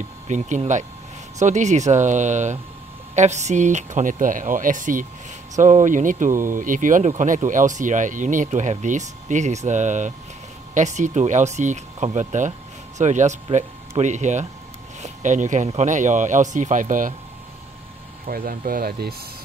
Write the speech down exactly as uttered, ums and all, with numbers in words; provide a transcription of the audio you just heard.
Blinking light. So this is a F C connector or S C. So you need to, if you want to connect to L C, right, you need to have this. This is the S C to L C converter. So you just put it here, and you can connect your L C fiber, for example, like this.